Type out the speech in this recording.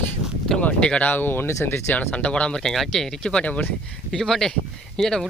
திரும்ப அட்டி கடாவும் ஒன்று சேர்ந்துருச்சு. ஆனால் சண்டை போடாமல் இருக்காங்க. ஓகே ரிக்கி பாண்டே போடு, ரிக்கி பாண்டே ஏன்டா.